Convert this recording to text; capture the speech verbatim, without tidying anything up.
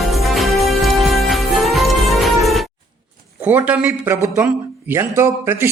కూటమి ప్రభుత్వం ఎంతో ప్రతి.